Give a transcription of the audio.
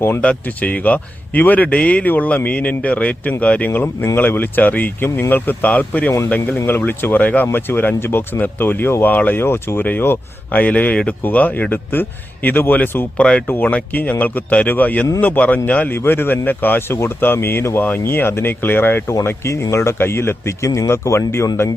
Contact ചെയ്യുക. ഇവർ daily ഉള്ള മീനിന്റെ റേറ്റും കാര്യങ്ങളും നിങ്ങളെ വിളിച്ചറിയിക്കും. നിങ്ങൾക്ക് താല്പര്യമുണ്ടെങ്കിൽ നിങ്ങൾ വിളിച്ചു പറയുക, അമ്മച്ചി ഒരു 5 ബോക്സ് നെത്തോലിയോ വാളയോ ചൂരയോ അയലയോ എടുക്കുക, എടുത്ത് ഇതുപോലെ സൂപ്പറായിട്ട് ഉണക്കി ഞങ്ങൾക്ക് തരുക എന്ന് പറഞ്ഞാൽ ഇവർ തന്നെ കാശ് കൊടുത്ത ആ മീൻ വാങ്ങി അതിനെ ക്ലിയറായിട്ട് ഉണക്കി നിങ്ങളുടെ കയ്യിലെത്തിക്കും. നിങ്ങൾക്ക് വണ്ടി ഉണ്ടെങ്കിൽ.